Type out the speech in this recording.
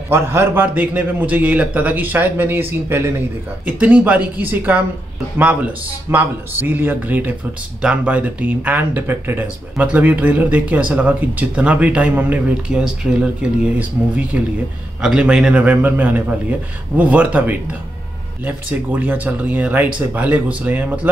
और हर बार देखने पे मुझे यही लगता था कि शायद मैंने ये सीन पहले नहीं देखा। इतनी बारीकी से काम, marvellous, marvellous, really a great efforts done by the team and depicted as well. मतलब ये ट्रेलर देख के ऐसा लगा कि जितना भी टाइम हमने वेट किया इस ट्रेलर के लिए, इस मूवी के लिए, अगले महीने नवंबर में आने वाली है, वो worth a wait था। लेफ्ट से गोलियां चल रही हैं, राइट से भाले घुस रहे हैं, मतलब।